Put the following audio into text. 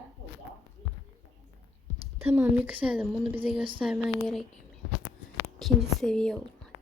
Tamam, yükseldim. Bunu bize göstermen gerekmiyor. İkinci seviye olmak.